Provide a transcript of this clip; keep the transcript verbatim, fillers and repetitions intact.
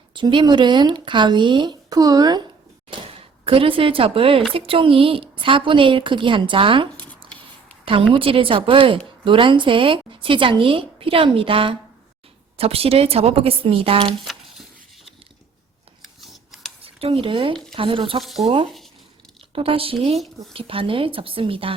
준비물은 가위, 풀, 그릇을 접을 색종이 사분의 일 크기 한 장, 단무지를 접을 노란색 세 장이 필요합니다. 접시를 접어보겠습니다. 색종이를 반으로 접고 또다시 이렇게 반을 접습니다.